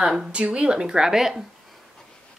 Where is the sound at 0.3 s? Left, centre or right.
Right; by 1.3 s centre.